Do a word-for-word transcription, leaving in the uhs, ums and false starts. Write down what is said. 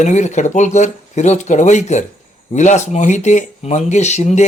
Tanveer Khadpolkar, Firoz Kadvaikar, Vilas Mohite, Mangesh Shinde.